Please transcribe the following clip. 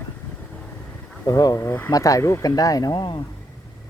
โอ้โห มาถ่ายรูปกันได้เนาะ